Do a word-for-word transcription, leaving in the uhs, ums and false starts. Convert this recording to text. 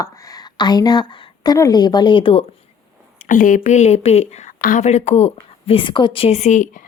అయినా తను లేవలేదు. లేపి లేపి ఆవిడకు విసుగొచ్చేసి.